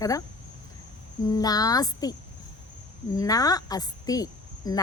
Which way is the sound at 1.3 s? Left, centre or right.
Centre.